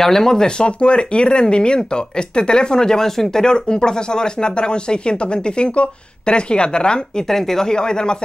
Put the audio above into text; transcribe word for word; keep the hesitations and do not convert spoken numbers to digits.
Hablemos de software y rendimiento. Este teléfono lleva en su interior un procesador Snapdragon seiscientos veinticinco, tres gigas de RAM y treinta y dos gigabytes de almacenamiento.